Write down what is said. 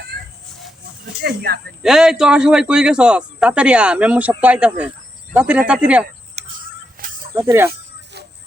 এই তোরা সবাই কই গেছস? তাড়াতাড়ি আ, মেম্বার সব তো আইতাছে। তাড়াতাড়ি আ, তাড়াতাড়ি আ, তাড়াতাড়ি আ।